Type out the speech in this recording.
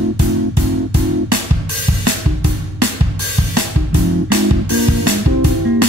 (no speech)